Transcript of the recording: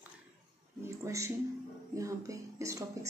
ये क्वेश्चन यहाँ पे इस टॉपिक।